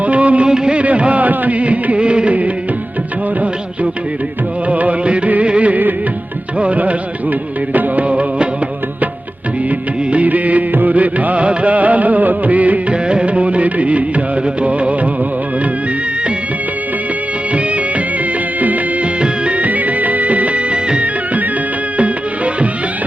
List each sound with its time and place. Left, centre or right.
0.0 s music: right
0.4 s music: right
0.8 s music of bollywood: right
4.7 s music: right
7.7 s music of bollywood: right
10.1 s music: right
12.9 s music: right
19.2 s music: right